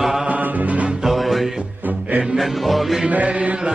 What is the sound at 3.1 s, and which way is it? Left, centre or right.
Mantra, right.